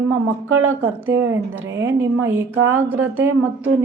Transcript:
ನಿಮ್ಮ ಮಕ್ಕಳ ಕರ್ತವ್ಯವೆಂದರೆ ನಿಮ್ಮ ಏಕಾಗ್ರತೆ ಮತ್ತು.